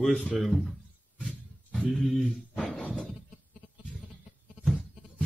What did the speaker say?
Выстрел. И.